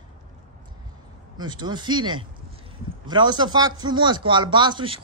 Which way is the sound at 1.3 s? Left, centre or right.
Centre.